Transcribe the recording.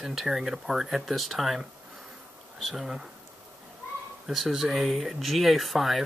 In tearing it apart at this time. So this is a GA5.